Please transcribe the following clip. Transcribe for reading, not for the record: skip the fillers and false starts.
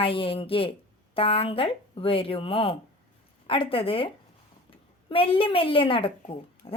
ആയെങ്കെ, താങ്കൾ വരുമോ? അടുത്തത് മെല്ലെ മെല്ലെ നടക്കൂ.